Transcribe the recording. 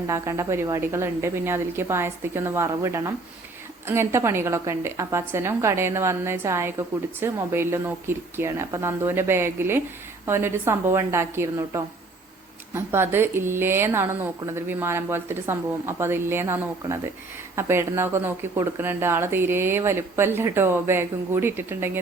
ഉണ്ടാക്കേണ്ട പരിപാടികളുണ്ട്. പിന്നെ അതിലേക്ക് പായസത്തേക്കൊന്ന് വറവിടണം, അങ്ങനത്തെ പണികളൊക്കെ ഉണ്ട്. അപ്പം അച്ഛനും കടയിൽ നിന്ന് വന്ന് ചായയൊക്കെ കുടിച്ച് മൊബൈലിൽ നോക്കിയിരിക്കുകയാണ്. അപ്പം നന്ദുവിന്റെ ബാഗിൽ അവനൊരു സംഭവം ഉണ്ടാക്കിയിരുന്നു കേട്ടോ. അപ്പം അത് ഇല്ലേന്നാണ് നോക്കണത്, ഒരു വിമാനം പോലത്തെ ഒരു സംഭവം. അപ്പം അത് ഇല്ലേന്നാണ് നോക്കണത്. അപ്പം ഏട്ടനൊക്കെ നോക്കി കൊടുക്കണുണ്ട്. ആള് തീരെ വലുപ്പല്ല കേട്ടോ, ബാഗും കൂടി ഇട്ടിട്ടുണ്ടെങ്കിൽ.